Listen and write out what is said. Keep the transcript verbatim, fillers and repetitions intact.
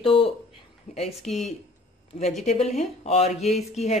तो इसकी वेजिटेबल है और ये इसकी है।